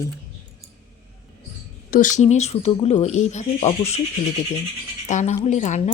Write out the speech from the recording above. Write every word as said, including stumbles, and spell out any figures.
তো শিমের সুতোগুলো এইভাবে অবশ্যই ফেলে দেবেন, তা না হলে রান্না।